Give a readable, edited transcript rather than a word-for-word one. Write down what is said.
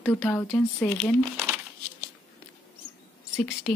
2007 16.